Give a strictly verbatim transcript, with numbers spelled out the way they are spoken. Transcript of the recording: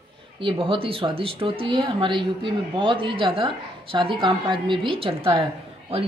ये बहुत ही स्वादिष्ट होती है। हमारे यूपी में बहुत ही ज़्यादा शादी कामकाज में भी चलता है। और।